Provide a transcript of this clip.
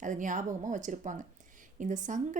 அது ஞாபகமாக வச்சுருப்பாங்க. இந்த சங்க.